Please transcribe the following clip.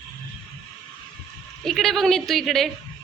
इकडे बघ नीतू, इकडे.